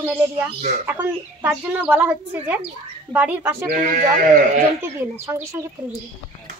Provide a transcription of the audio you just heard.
Malaria. এখন তার জন্য বলা হচ্ছে যে বাড়ির পাশে কোনো জল জমতে দিয়ে না, সঙ্গে সঙ্গে ফেলে দিবে।